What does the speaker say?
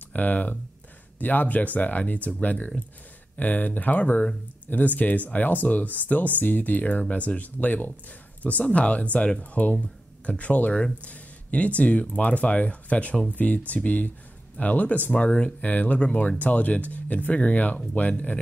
the objects that I need to render. And however, in this case, I also still see the error message label. So somehow inside of home controller, you need to modify fetch home feed to be a little bit smarter and a little bit more intelligent in figuring out when an